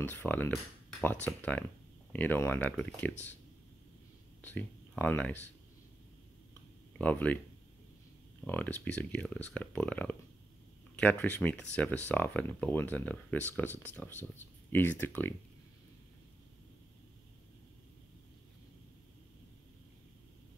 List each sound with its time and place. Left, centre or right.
0.0 s speech: centre
4.4 s speech: centre
7.0 s speech: centre
8.5 s speech: centre